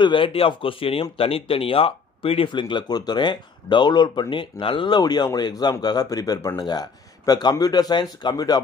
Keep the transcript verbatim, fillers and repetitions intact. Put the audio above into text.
Variety of கொஸ்டினையும் தனித்தனியாக PDF லிங்கில் கொடுத்துறேன். Download பண்ணி நல்லபடியாக உங்களை எக்ஸாமுக்காக ப்ரிப்பேர் பண்ணுங்கள். இப்போ computer science, computer.